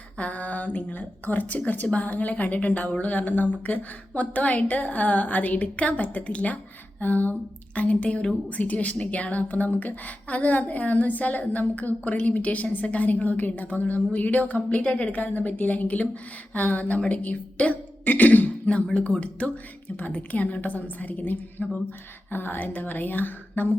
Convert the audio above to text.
നിങ്ങൾ കുറച്ച് കുറച്ച് ഭാഗങ്ങളെ കണ്ടിട്ടുണ്ടാവുള്ളൂ. കാരണം നമുക്ക് മൊത്തമായിട്ട് അത് എടുക്കാൻ പറ്റത്തില്ല. അങ്ങനത്തെ ഒരു സിറ്റുവേഷനൊക്കെയാണ്. അപ്പോൾ നമുക്ക് അത് എന്ന് വെച്ചാൽ നമുക്ക് കുറേ ലിമിറ്റേഷൻസും കാര്യങ്ങളൊക്കെ ഉണ്ട്. അപ്പോൾ അതുകൊണ്ട് നമുക്ക് വീഡിയോ കംപ്ലീറ്റ് ആയിട്ട് എടുക്കാനൊന്നും പറ്റിയില്ല. എങ്കിലും നമ്മുടെ ഗിഫ്റ്റ് നമ്മൾ കൊടുത്തു. ഞാൻ പതുക്കെയാണ് കേട്ടോ സംസാരിക്കുന്നത്. അപ്പം എന്താ പറയുക, നമുക്ക്.